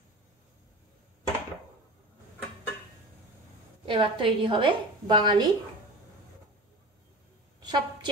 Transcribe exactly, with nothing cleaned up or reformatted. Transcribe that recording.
এবার তৈরি হবে বাঙালি সবচেয়ে।